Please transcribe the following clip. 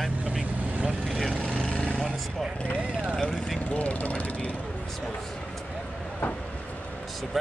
Time coming, one period, one spot, everything go automatically smooth. So.